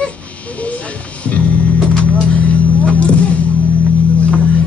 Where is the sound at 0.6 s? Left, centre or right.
Left.